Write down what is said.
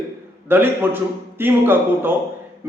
தலித் மற்றும் திமுக கூட்டம்.